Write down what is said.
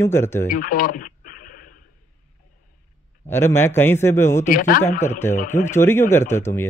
क्यों करते हो? अरे मैं कहीं से भी हूँ, तुम क्यों काम करते हो? क्यों चोरी क्यों करते हो तुम ये?